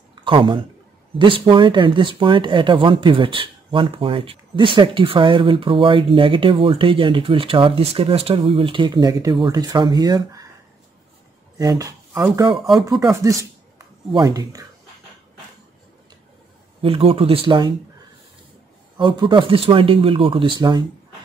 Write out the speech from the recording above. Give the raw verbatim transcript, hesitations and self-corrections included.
common. This point and this point at a one pivot, one point. This rectifier will provide negative voltage and it will charge this capacitor. We will take negative voltage from here, and out of output of this winding will go to this line. Output of this winding will go to this line.